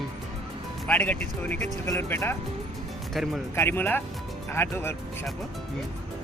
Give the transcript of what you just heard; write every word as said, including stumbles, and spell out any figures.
Body కట్టించుకోనికే Chilakaluripet. Karimala. Karimala auto work shop.